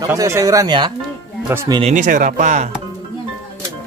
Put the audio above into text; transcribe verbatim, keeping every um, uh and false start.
Kamu sayur-sayuran ya? Resmi ini sayur apa?